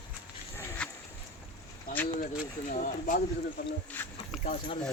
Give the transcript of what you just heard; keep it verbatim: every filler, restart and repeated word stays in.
బాగా తిరుగుతుంది పనులు. కావాల్సిన.